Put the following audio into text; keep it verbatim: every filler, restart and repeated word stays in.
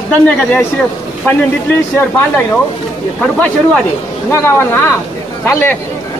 దాన్నే కదా పన్నెండు ఇడ్లీ షేరు పాలు తాగినావు, కడుపా చెరువు అది ఇంకా కావాలనా? చాలే.